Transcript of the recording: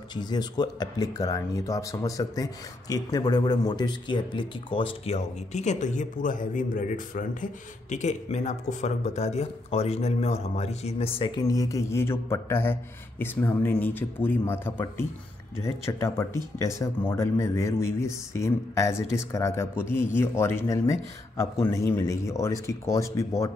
चीज़ें उसको एप्लिक करानी है। तो आप समझ सकते हैं कि इतने बड़े बड़े मोटिव्स की एप्लिक की कॉस्ट क्या होगी, ठीक है। तो ये पूरा heavy embroidered front है, ठीक है। मैंने आपको फ़र्क बता दिया ओरिजिनल में और हमारी चीज़ में। सेकंड ये कि ये जो पट्टा है इसमें हमने नीचे पूरी माथा पट्टी जो है चट्टा पट्टी जैसा मॉडल में वेयर हुई हुई है same as it is करा के आपको दी है। ये ओरिजिनल में आपको नहीं मिलेगी और इसकी कॉस्ट भी बहुत।